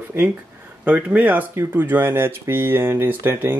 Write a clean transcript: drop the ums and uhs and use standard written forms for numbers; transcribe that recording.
Ink. Now it may ask you to join HP and Instant Ink.